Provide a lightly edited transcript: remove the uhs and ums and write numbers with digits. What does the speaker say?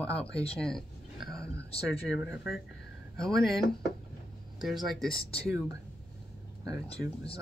Outpatient surgery or whatever. I went in. There's like this tube, not a tube, it's